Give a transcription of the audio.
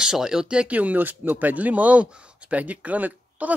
Só, eu tenho aqui o meu pé de limão, os pés de cana, todas